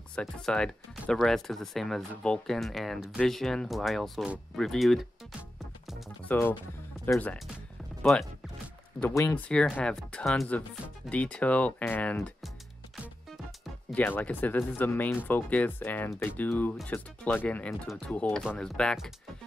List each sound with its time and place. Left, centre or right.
0.1 s speech: centre
5.9 s music: centre
7.1 s speech: centre
13.8 s speech: centre